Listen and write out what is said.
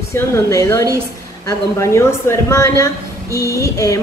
Donde Doris acompañó a su hermana y